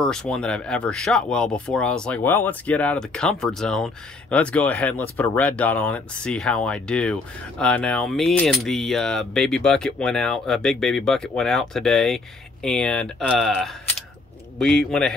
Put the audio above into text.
First one that I've ever shot well before. I was like, well, let's get out of the comfort zone. Let's go ahead and let's put a red dot on it and see how I do. Now, me and the baby bucket went out, big baby bucket went out today, and we went ahead.